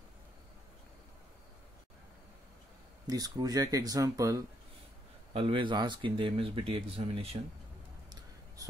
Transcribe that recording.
The screw jack example always asked in the MSBTE examination. So